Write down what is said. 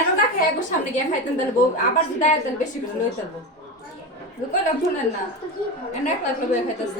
না খেয়ে একবার সামনে গিয়ে খাইতেন, তাহলে বউ আবার যদি আয় তাহলে বেশি করে লইতে পারবো। কইলাম শুনেন না, এনে একলা একলা বইয়া খাইতেছে।